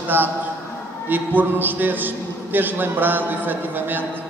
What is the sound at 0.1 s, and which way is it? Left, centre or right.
A man's voice, right.